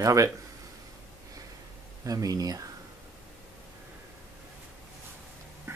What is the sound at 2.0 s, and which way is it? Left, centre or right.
Speech, right.